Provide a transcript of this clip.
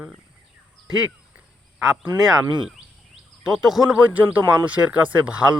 ঠিক আপনি আমি ততক্ষণ পর্যন্ত মানুষের কাছে ভালো।